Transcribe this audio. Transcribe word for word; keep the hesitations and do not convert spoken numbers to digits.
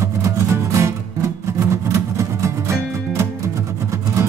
(no speech)